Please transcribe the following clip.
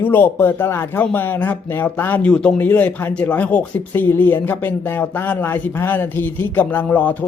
ยุโรปเปิดตลาดเข้ามานะครับ แนวต้านอยู่ตรงนี้เลย 1,764 เหรียญครับ เป็นแนวต้านราย 15 นาทีที่กำลังรอทด